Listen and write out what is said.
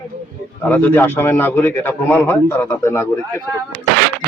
তারা যদি আসামের নাগরিক এটা প্রমাণ হয়, তারা তাদের নাগরিককে ফেরত নেবে।